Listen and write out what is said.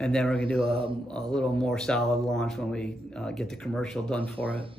And then we're going to do a little more solid launch when we get the commercial done for it.